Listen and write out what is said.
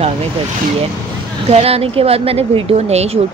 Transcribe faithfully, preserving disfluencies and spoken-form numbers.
ड्रामे करती है। घर आने के बाद मैंने वीडियो नहीं शूट।